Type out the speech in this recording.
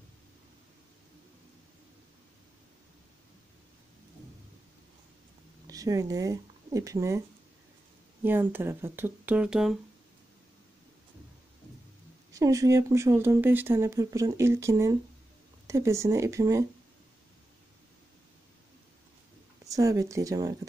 Şöyle ipimi yan tarafa tutturdum. Şimdi şu yapmış olduğum 5 tane pırpırın ilkinin tepesine ipimi sabitleyeceğim arkadaşlar.